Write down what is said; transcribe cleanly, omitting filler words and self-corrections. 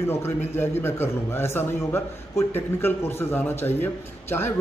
नौकरी मिल जाएगी, मैं कर लूँगा, ऐसा नहीं होगा। कोई टेक्निकल कोर्सेज आना चाहिए, चाहे।